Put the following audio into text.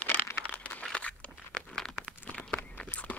(no speech)